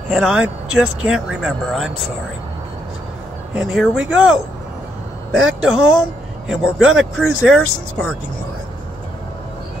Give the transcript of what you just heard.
And I just can't remember. I'm sorry. And here we go. Back to home, and we're going to cruise Harrison's parking lot.